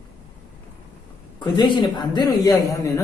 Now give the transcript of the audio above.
그 대신에 반대로 이야기하면은.